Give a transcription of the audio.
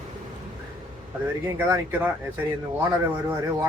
அது வரைக்கும் இங்கே தான் நிற்கிறோம். சரி, இந்த ஓனர் வருவார்.